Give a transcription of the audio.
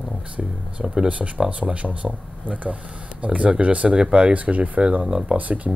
Donc c'est un peu de ça que je parle sur la chanson. D'accord. C'est-à-dire que j'essaie de réparer ce que j'ai fait dans le passé qui